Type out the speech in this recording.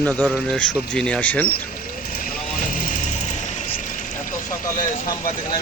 বিভিন্ন ধরনের সবজি নিয়ে আসেন। এত সকালে সাংবাদিক।